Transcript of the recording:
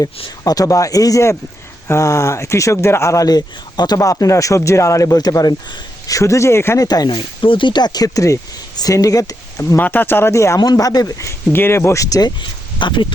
অথবা এই যে কৃষকদের আড়ালে অথবা আপনারা সবজির আড়ালে বলতে পারেন, শুধু যে এখানে তাই নয়, প্রতিটা ক্ষেত্রে সিন্ডিকেট মাথা চারা দিয়ে এমনভাবে গেড়ে বসছে। আপনি।